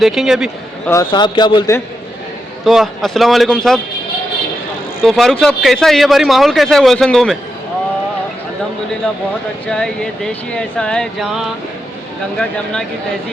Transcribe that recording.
देखेंगे अभी साहब क्या बोलते हैं। तो अस्सलाम वालेकुम साहब। तो फारूक साहब, कैसा है ये बारी माहौल, कैसा है वलसंगाव में? अल्हम्दुलिल्लाह बहुत अच्छा है। ये देश ही ऐसा है जहाँ गंगा जमुना की तहजीब।